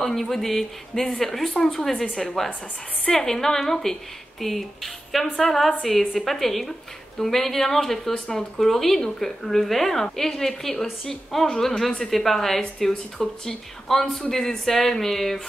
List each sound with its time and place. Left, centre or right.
0.0 s speech: centre
8.1 s speech: left
8.5 s speech: centre